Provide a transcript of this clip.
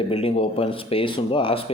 Building open space ఉందో ఆ space.